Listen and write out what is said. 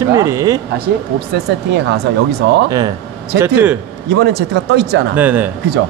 10mm. 다시 offset 세팅에 가서 여기서 Z. 이번엔 Z가 떠 있잖아. 네네. 그죠?